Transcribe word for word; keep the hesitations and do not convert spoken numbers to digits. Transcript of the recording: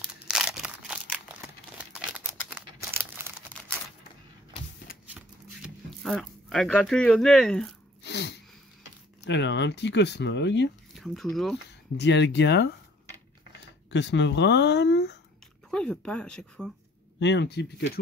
Alors, à gratter au nez. Alors, un petit Cosmog. Comme toujours. Dialga. Cosmovum. Pourquoi il veut pas à chaque fois? Et un petit Pikachu.